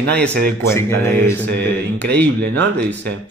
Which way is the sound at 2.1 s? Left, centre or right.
Right.